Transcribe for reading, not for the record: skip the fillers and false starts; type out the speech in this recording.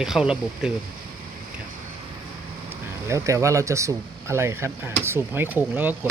เข้าระบบเดิม ครับ แล้วแต่ว่าเราจะสูบอะไรครับสูบหอยโข่งแล้วก็กด